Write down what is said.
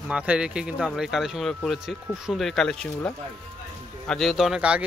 মাথায় রেখে কিন্তু আমরা এই কালেকশনগুলো করেছি। খুব সুন্দর এই কালেকশনগুলো। আর যেহেতু অনেক আগে।